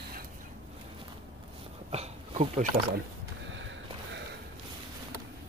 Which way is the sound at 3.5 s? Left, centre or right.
Right.